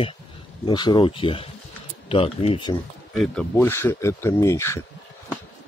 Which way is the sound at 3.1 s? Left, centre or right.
Centre.